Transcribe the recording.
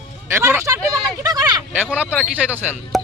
এখন Forster department কিটা করে? এখন আপনারা কি চাইতেছেন?